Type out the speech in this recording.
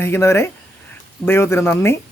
സ്നേഹിക്കുന്നവരെ, ദൈവത്തിന് നന്ദി.